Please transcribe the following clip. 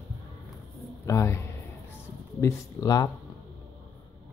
Rồi, PixelLab.